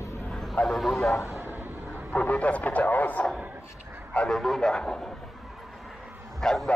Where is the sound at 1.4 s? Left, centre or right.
Right.